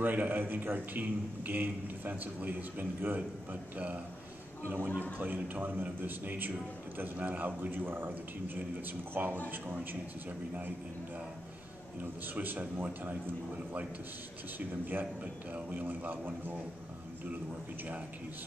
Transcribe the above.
Right, I think our team game defensively has been good, but you know, when you play in a tournament of this nature, it doesn't matter how good you are, other teams are going to get some quality scoring chances every night, and you know, the Swiss had more tonight than we would have liked to see them get, but we only allowed one goal due to the work of Jack. He's